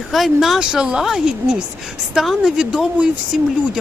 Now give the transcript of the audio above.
Хай наша лагідність стане відомою всім людям.